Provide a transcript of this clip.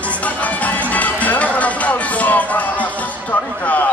El aplauso para las Toritas.